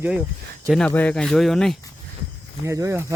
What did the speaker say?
જોયો, જેના ભાઈએ કાંઈ જોયો નહીં, મેં જોયો.